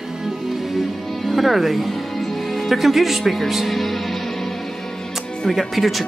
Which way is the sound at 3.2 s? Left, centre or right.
Centre.